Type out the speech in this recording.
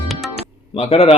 Makar.